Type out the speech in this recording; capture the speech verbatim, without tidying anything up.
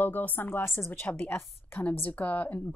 Logo sunglasses, which have the F kind of Zucca.